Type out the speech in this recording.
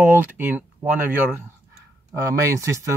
Fault in one of your main systems.